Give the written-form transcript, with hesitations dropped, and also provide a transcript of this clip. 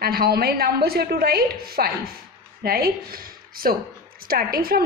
And how many numbers you have to write? 5, right? So starting from